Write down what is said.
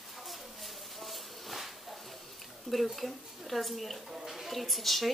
Брюки размер 36.